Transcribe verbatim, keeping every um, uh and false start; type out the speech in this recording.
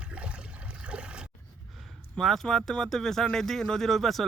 মাছ মারতে মারতে বেচারা নদী নদীর ওই পাশ চলে।